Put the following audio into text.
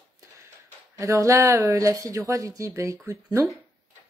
Alors là, la fille du roi lui dit, bah écoute, non.